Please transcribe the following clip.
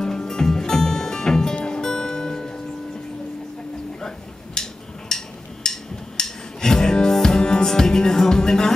Headphones digging a hole in my